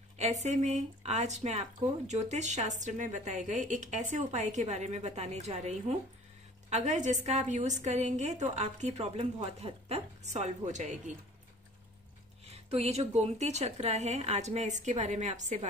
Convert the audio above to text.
ऐसे में आज मैं आपको ज्योतिष शास्त्र में बताए गए एक ऐसे उपाय के बारे में बताने जा रही हूँ, अगर जिसका आप यूज करेंगे तो आपकी प्रॉब्लम बहुत हद तक सॉल्व हो जाएगी। तो ये जो गोमती चक्र है, आज मैं इसके बारे में आपसे बात